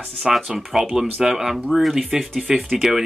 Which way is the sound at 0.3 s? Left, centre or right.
Centre.